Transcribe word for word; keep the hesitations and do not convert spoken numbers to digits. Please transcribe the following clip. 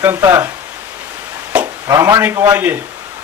ಅತ್ಯಂತ ಪ್ರಾಮಾಣಿಕವಾಗಿ.